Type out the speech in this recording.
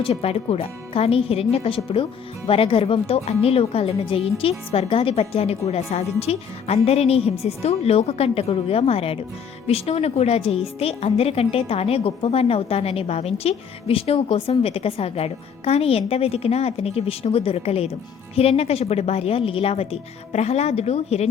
చెప్పాడు కూడా. కానీ హిరణ్యకశిపుడు వరగర్వంతో అన్ని లోకాలను జయించి స్వర్గాధిపత్యాన్ని కూడా సాధించి అందరినీ హింసిస్తూ లోకకంటకుడుగా మారాడు. విష్ణువును కూడా జయిస్తే అందరికంటే తానే గొప్పవాణ్ణవుతానని భావించి విష్ణువు కోసం వెతకసాగాడు. కానీ ఎంత వెతికినా అతనికి విష్ణువు దొరకలేదు. హిరణ్యకశిపుడి భార్య లీలావతి. ప్రహ్లాదుడు.